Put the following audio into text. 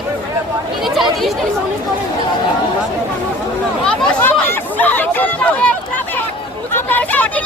জিনিসটা অবশ্যই। সঠিক।